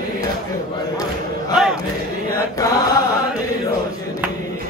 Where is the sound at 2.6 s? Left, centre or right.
Centre.